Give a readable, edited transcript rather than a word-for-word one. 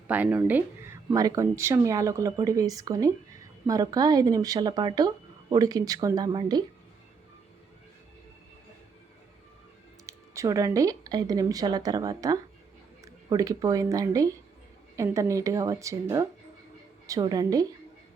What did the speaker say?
పైనుండి మరి కొంచెం యాలకుల పొడి వేసుకొని మరొక 5 నిమిషాల పాటు ఉడికించుకుందామండి. చూడండి, 5 నిమిషాల తర్వాత ఉడికిపోయిందండి. ఎంత నీట్గా వచ్చిందో చూడండి.